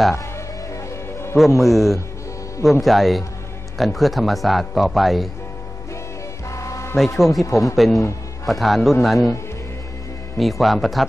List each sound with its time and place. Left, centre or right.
1.3 s a man's voice: centre
6.5 s music: left
7.2 s a man's voice: centre
7.4 s speech: left
7.7 s a man's voice: centre
10.3 s a man's voice: centre